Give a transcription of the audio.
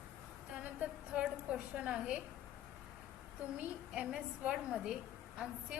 त्यानंतर third question आहे, तुम्ही MS वर्डमध्ये अनसेव्ह.